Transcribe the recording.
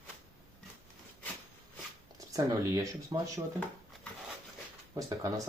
Спеціальна олія, щоб змащувати. Ось така насадка.